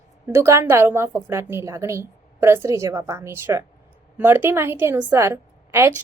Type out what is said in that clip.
દુકાનદારોમાં ફફડાટની લાગણી પ્રસરી જવા પામી છે. મળતી માહિતી અનુસાર એચ.